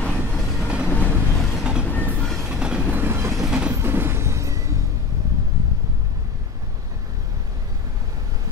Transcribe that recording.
(no speech)